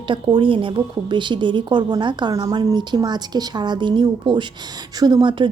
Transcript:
করিয়ে নেব, খুব বেশি দেরি করব না, কারণ আমার মিঠিমা আজকে সারাদিনই উপোস, শুধুমাত্র।